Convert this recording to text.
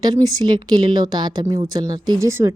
मी select केलेलं होतं. आता मी उचलणार ते जे स्वेटर.